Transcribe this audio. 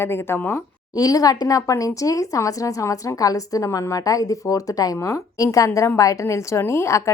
దిగుతాము. ఇల్లు కట్టినప్పటి నుంచి సంవత్సరం సంవత్సరం కలుస్తున్నాం అనమాట. ఇది 4th time. ఇంకా అందరం బయట నిల్చొని అక్కడ.